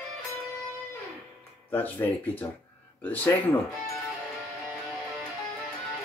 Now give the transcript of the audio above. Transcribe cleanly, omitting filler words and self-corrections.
That's very Peter. But the second one.